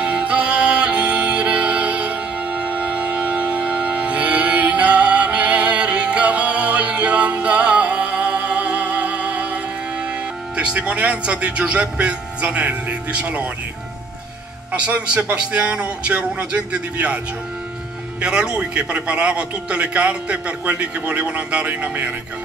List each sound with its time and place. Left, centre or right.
0.0 s music: centre
15.3 s a man's voice: centre
18.2 s a man's voice: centre